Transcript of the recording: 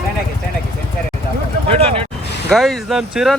Guys, ನಮ್ ಚಿರಣ್.